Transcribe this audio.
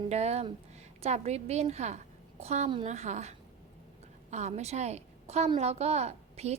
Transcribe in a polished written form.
เดิม จับริบบิ้นค่ะ คว่ำนะคะ ไม่ใช่ คว่ำแล้วก็พลิก